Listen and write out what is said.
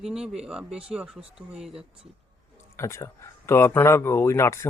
দিনে বেশি অসুস্থ হয়ে যাচ্ছি। আচ্ছা, তো আপনারা ওই নার্সিং।